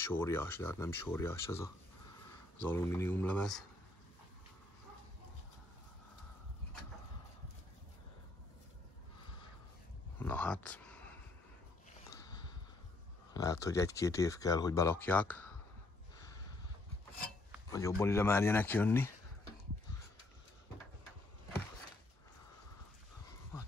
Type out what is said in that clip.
Sorjás, de hát nem sorjás ez az alumínium lemez. Na hát, lehet, hogy egy-két év kell, hogy belakják, hogy jobban ide merjenek jönni. Hát.